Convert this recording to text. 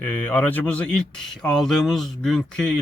Aracımızı ilk aldığımız günkü